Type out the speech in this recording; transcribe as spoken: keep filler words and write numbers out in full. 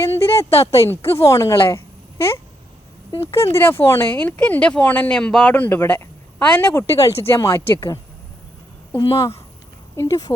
എന്തിനാ എത്താത്ത എനിക്ക് ഫോണുങ്ങളെ? ഏ, എനിക്ക് എന്തിനാ ഫോണ്? എനിക്ക് എന്റെ ഫോൺ തന്നെ എമ്പാടുണ്ട് ഇവിടെ. അതെന്നെ കുട്ടി കളിച്ചിട്ട് ഞാൻ മാറ്റി വെക്കുകയാണ്. ഉമ്മ, എന്റെ.